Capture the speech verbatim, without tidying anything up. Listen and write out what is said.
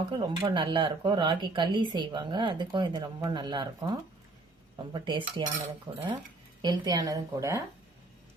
ரொம்ப நல்லா இருக்கும். ராகி களி செய்வாங்க, அதுக்கும் இது ரொம்ப நல்லா இருக்கும். ரொம்ப டேஸ்டியானதும் கூட, ஹெல்த்தியானதும் கூட.